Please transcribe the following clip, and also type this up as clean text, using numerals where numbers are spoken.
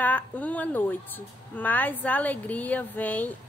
Uma noite, mas a alegria vem.